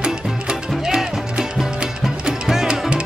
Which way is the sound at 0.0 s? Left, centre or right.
Centre.